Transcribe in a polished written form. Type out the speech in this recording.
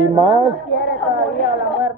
Y más. Quiere todavía la muerte.